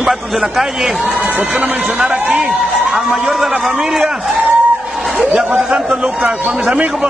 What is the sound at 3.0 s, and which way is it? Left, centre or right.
A man's voice, centre.